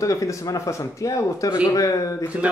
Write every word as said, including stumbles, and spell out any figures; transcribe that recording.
Que el fin de semana fue a Santiago, usted Sí, recorre distintos